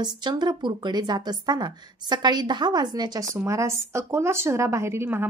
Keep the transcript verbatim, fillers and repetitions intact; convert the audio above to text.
चंद्रपूरकडे जात असताना सकाळी दहा वाजण्याच्या सुमारास अकोला शहराबाहेरील महा.